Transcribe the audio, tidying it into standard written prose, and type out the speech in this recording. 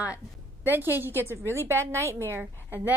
Then Keiji gets a really bad nightmare, and then